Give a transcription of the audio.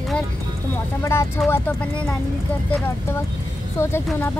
घर। तो मौसम बड़ा अच्छा हुआ, तो अपन ने नानी के घर से लौटते वक्त सोचा क्यों ना।